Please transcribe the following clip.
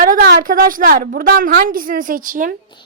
Arada arkadaşlar, buradan hangisini seçeyim?